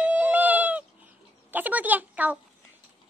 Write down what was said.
कैसे बोलती है काऊ?